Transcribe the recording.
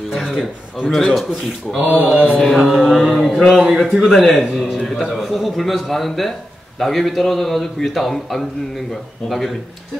이렇게 불면서. 트렌치코트 입고. 그럼 이거 들고 다녀야지. 이렇게 딱 후후 불면서 가는데 낙엽이 떨어져가지고 그 위에 딱 앉는 거야. 낙엽이.